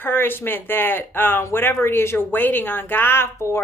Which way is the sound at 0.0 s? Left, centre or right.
Left.